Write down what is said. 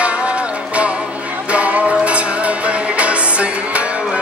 บอกรอเธอไปก็เสียเว